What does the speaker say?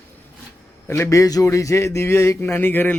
એટલે બે જોડી છે. દિવ્ય એક નાની ઘરે.